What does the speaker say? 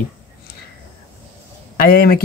আইআইএমে।